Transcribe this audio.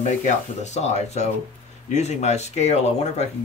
Make out to the side. So using my scale, I wonder if I can